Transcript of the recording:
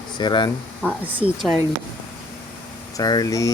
Siran. Ah, si Charlie. Charlie.